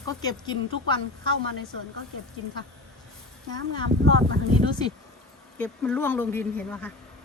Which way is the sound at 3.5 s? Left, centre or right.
Right.